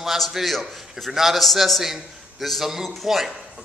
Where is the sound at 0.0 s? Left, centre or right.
Centre.